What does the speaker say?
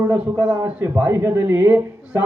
ಸುಖದ ಆಸೆ ಬಾಹ್ಯದಲ್ಲಿ.